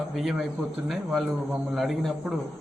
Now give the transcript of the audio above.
బియ్యం అయిపోతున్నాయి. వాళ్ళు మమ్మల్ని అడిగినప్పుడు.